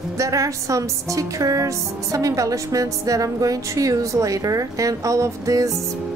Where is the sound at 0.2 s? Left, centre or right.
Right.